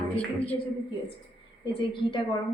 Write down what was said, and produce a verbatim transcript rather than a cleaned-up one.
কি হয়েছে? এই যে ঘিটা গরম।